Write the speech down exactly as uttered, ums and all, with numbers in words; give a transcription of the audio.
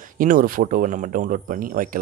இன்னொரு ஃபோட்டோவை நம்ம டவுன்லோட் பண்ணி வைக்கலாம்.